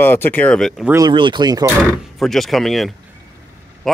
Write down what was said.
Took care of it. Really, really clean car for just coming in.